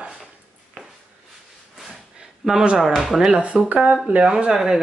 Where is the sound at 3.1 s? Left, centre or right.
Centre.